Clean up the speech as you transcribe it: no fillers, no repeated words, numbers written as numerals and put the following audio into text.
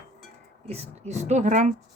І 100 грам.